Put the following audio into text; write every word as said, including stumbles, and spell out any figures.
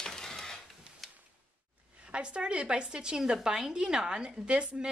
I've started by stitching the binding on. This